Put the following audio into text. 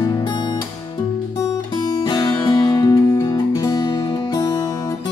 (no speech)